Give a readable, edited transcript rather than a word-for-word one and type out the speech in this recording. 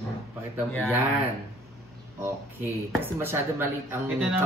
Pakita mo. Yan. Yan. Okay. Kasi masyado maliit ang Ito.